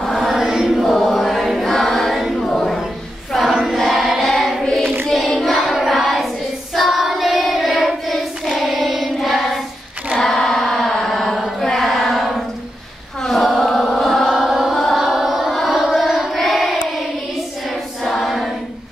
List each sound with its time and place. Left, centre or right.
0.0 s choir: centre
0.4 s choir: centre
2.5 s a sound: centre
3.7 s choir: centre
5.4 s child singing: centre
10.2 s chant: centre
11.7 s a sound: centre
13.2 s chant: centre
14.2 s chant: centre
15.0 s music: centre
15.8 s a sound: centre
18.0 s choir: centre